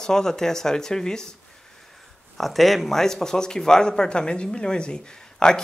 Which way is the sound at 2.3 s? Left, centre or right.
Centre.